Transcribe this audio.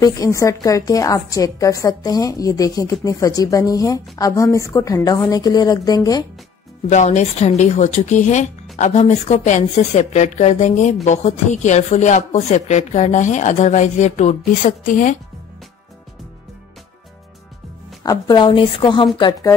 Pick insert करके आप check कर सकते हैं। ये देखें कितनी फजी बनी है। अब हम इसको ठंडा होने के लिए रख देंगे। ब्राउनीज ठंडी हो चुकी है। अब हम इसको पैन से सेपरेट कर देंगे। बहुत ही केयरफुली आपको सेपरेट करना है, अदरवाइज ये टूट भी सकती है। अब ब्राउनीज को हम कट कर